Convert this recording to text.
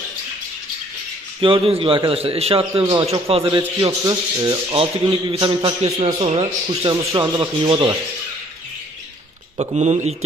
Gördüğünüz gibi arkadaşlar, eşe attığım zaman çok fazla bir etki yoktu. 6 günlük bir vitamin takviyesinden sonra kuşlarımız şu anda bakın yuvadalar. Bakın bunun ilk